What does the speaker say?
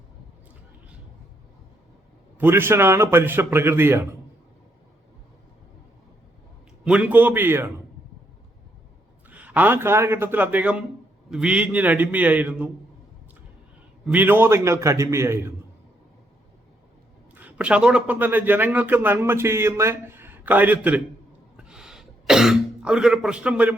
പുരുഷനാണ്, പരുഷ പ്രകൃതിയാണ്, മുൻകോപിയാണ്. ആ കാലഘട്ടത്തിൽ അദ്ദേഹം വീഞ്ഞിനടിമയായിരുന്നു, വിനോദങ്ങൾക്കടിമയായിരുന്നു. പക്ഷെ അതോടൊപ്പം തന്നെ ജനങ്ങൾക്ക് നന്മ ചെയ്യുന്ന കാര്യത്തിൽ അവർക്കൊരു പ്രശ്നം വരുമ്പോൾ.